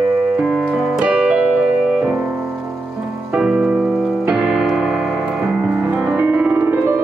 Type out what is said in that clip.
(no speech)